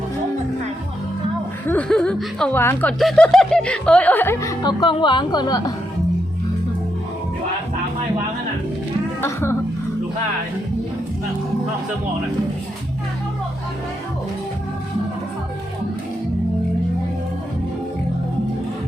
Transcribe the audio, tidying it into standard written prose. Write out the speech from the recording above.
เอาวางก่อน โอ๊ยโอ๊ยเอากล้องวางก่อนวะ วางสามไม้วางนั่นน่ะ ลูกค้า น้องเสื้อหมวกน่ะ